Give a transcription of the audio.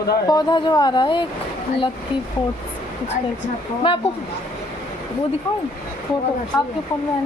पौधा जो आ रहा है एक लक्की पोट्स कुछ करके। मैं आपको वो दिखाऊं फोटो आपके फोन में।